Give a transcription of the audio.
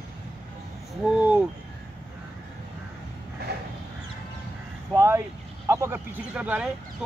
4 5। अब अगर पीछे की तरफ जा रहे हैं तो।